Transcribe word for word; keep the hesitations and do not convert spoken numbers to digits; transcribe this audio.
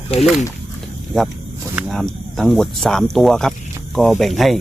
ไปลุ่ม ครับผลงานทั้งหมด สาม ตัวครับ ก็แบ่งให้